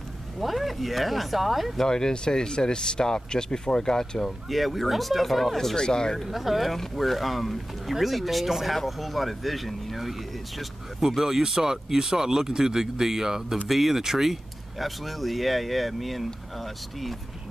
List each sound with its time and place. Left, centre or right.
0.4 s speech: centre
1.9 s speech: left
4.5 s speech: centre
5.8 s speech: left
6.2 s speech: centre
11.0 s speech: centre